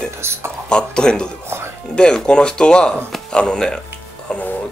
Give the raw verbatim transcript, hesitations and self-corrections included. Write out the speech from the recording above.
ですか。バッドエンドでは。はい、でこの人は、あのね、あの。